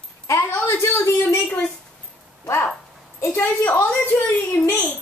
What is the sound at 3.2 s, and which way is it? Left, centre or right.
A woman's voice, left.